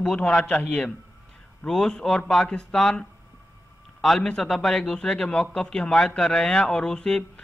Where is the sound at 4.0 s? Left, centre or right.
Centre.